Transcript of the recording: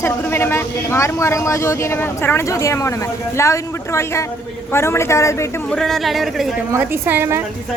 சர்க்குருவே நம, மாறுமுக அரங்கமா ஜோதி நம, சரவண ஜோதி நமோ நம. எல்லா இன்புற்று வாழ்க. பருவமழை தவறாது போயிட்டு முருகனர் அனைவரும் கிடைக்கட்டும். மகத்தீசாய நம.